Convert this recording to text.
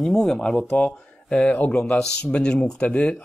mówią, albo to oglądasz, będziesz mógł wtedy.